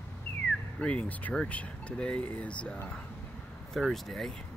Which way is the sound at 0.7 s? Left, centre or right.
Centre.